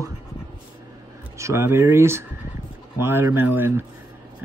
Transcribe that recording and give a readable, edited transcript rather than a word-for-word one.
Strawberries, watermelon,